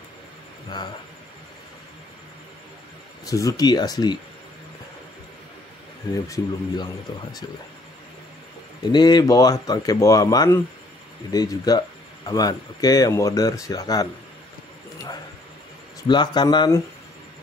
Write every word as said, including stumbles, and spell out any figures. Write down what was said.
Nah, Suzuki asli. Ini masih belum bilang itu hasilnya. Ini bawah tangkai bawah aman, ini juga aman. Oke, yang mau order silakan. Sebelah kanan.